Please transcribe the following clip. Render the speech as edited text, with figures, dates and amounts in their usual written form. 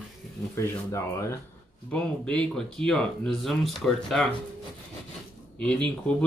Um feijão da hora. Bom, o bacon aqui, ó, nós vamos cortar ele em cubos.